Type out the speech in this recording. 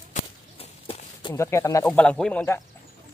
Indot kaya tamnan og balanghoy mga unja.